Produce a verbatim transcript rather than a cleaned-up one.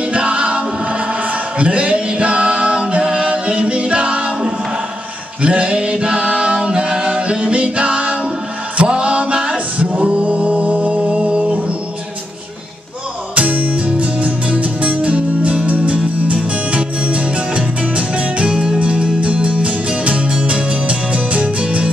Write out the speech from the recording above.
Down, lay down and lay me down, lay down and lay me down for my soul. Two, three, four.